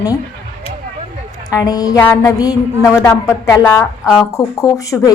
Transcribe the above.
आणि या नवीन नवदाम्पत्याला खूप खूप शुभेच्छा.